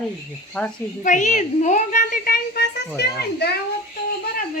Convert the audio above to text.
ફાંસી. પણ ઈ નો ગાતી ટાઈમ પાસ જ કહેવાય ને, ગાવ હોત તો બરાબર.